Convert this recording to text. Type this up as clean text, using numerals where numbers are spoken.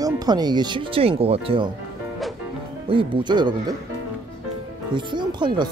수염판이 이게 실제인 것 같아요. 이게 뭐죠, 여러분들? 여기 수염판이라.